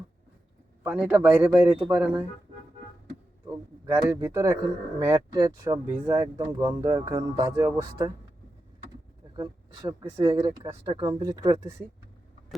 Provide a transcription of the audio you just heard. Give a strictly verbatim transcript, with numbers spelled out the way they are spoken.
পানিটা বাইরে বাইরে যেতে পারে না। তো গাড়ির ভিতরে এখন ম্যাট ট্যাট সব ভিজা, একদম গন্ধ, এখন বাজে অবস্থা। এখন সব কিছু কাজটা কমপ্লিট করতেছি।